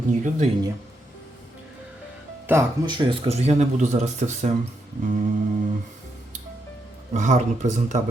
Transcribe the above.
Одній людині. Так, ну що я скажу, я не буду зараз це все гарно презентабельно.